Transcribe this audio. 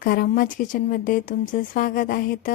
अम्माज किचनमध्ये तुमचं स्वागत आहे. तर.